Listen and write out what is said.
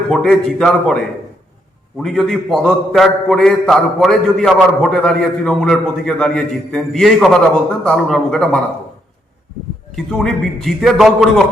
ভোটে জিতার পরে উনি যদি পদত্যাগ করে তারপরে যদি আবার ভোটে দাঁড়িয়ে তৃণমূলের প্রতীকে দাঁড়িয়ে জিততেন, দিয়েই কথাটা বলতেন, তাহলে ওনার মুখে এটা মানাতো। কিন্তু উনি জিতে দল পরিবর্তন।